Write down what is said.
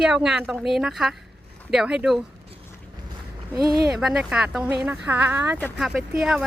ที่ยวงานตรงนี้นะคะ เดี๋ยวให้ดู นี่บรรยากาศตรงนี้นะคะ จะพาไปเที่ยว